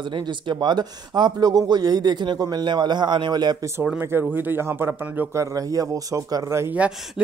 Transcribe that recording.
जिसके बाद आप लोगों को यही देखने को मिलने वाला है आने वाले एपिसोड में कि रूही तो यहाँ पर अपना जो कर रही है वो सो कर रही है।